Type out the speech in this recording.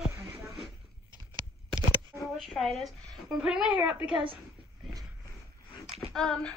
I remember which try it is. I'm putting my hair up because